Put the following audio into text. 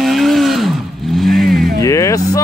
Yes, sir.